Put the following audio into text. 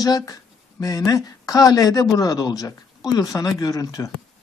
Olacak. MN. KL de burada olacak. Buyur sana görüntü.